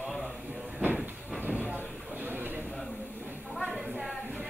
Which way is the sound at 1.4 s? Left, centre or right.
Right.